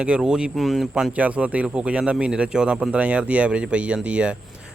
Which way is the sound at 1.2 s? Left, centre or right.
Right.